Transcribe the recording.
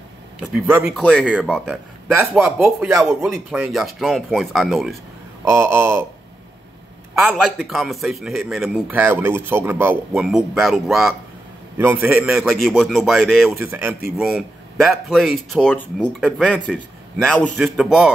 Let's be very clear here about that. That's why both of y'all were really playing y'all strong points, I noticed. I like the conversation that Hitman and Mook had when they was talking about when Mook battled Rock. You know what I'm saying? Hitman's like, yeah, wasn't nobody there. It was just an empty room. That plays towards Mook advantage. Now it's just the bar.